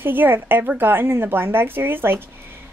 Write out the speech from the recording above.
Figure I've ever gotten in the blind bag series. Like,